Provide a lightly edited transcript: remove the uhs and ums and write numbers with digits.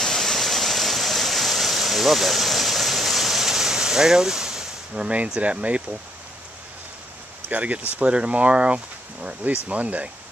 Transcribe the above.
I love that thing. Right, Otis? Remains of that maple. Got to get the splitter tomorrow, or at least Monday.